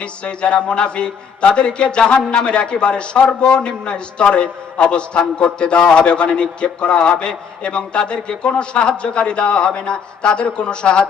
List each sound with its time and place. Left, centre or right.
0.0 s a man's voice: left